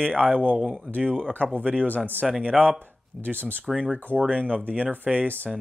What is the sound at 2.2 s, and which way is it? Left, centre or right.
Speech, centre.